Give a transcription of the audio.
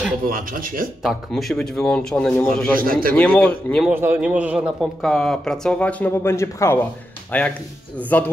Powyłączać je? Tak, musi być wyłączone, nie może żadna pompka pracować, no bo będzie pchała. A jak za